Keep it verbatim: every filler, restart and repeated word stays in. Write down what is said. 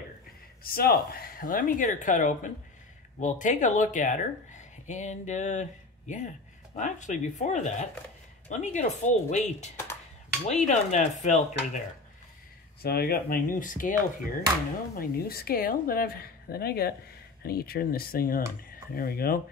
So let me get her cut open. We'll take a look at her, and uh, yeah, well, actually before that, let me get a full weight, weight on that filter there. So I got my new scale here, you know, my new scale that I've, that I got. I need to turn this thing on. There we go.